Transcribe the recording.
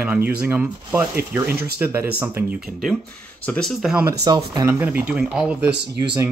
On using them, but if you're interested, that is something you can do. So this is the helmet itself, and I'm going to be doing all of this using